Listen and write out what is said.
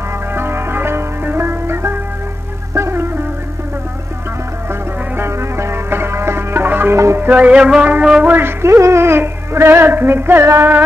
چې تویوم اوښکې ورک مې کله.